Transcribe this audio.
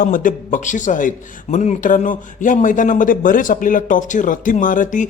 मध्ये बक्षीस आहेत. म्हणून मित्रांनो, या मैदानामध्ये बरेच आपल्याला टॉपचे रथी महारथी.